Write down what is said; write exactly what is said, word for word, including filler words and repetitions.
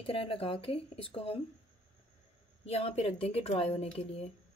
इस तरह लगा के इसको हम यहाँ पे रख देंगे ड्राई होने के लिए।